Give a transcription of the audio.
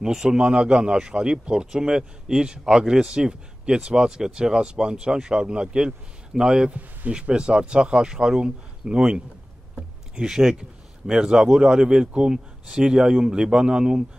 Մուսուլմանական աշխարհի փորձում է իր ագրեսիվ կեցվածքը ցեղասպանության շարունակել նաև ինչպես Արցախ աշխարհում, նույն հիշեք Մերձավոր Արևելքում, Սիրիայում, Լիբանանում։